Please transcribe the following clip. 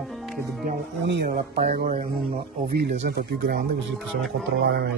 Che dobbiamo unire le pecore in un ovile sempre più grande, così possiamo controllare meglio.